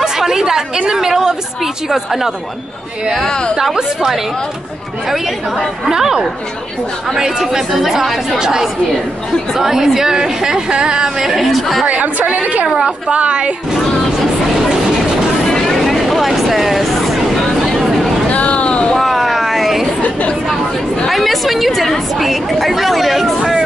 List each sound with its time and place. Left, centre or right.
0.0 s a woman's voice: centre
5.9 s a woman's voice: centre
10.7 s a woman's voice: right
11.2 s speech: centre
12.3 s a woman's voice: right
15.6 s vehicle: centre
17.7 s a sound: centre
18.3 s a sound: left
18.9 s a sound: centre
21.1 s speech: centre